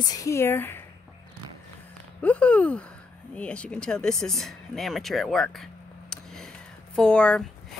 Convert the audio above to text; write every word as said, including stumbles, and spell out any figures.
Here. Woohoo! Yes, you can tell this is an amateur at work. For.